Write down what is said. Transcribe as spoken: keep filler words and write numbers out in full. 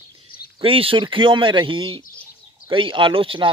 कई सुर्खियों में रही, कई आलोचना।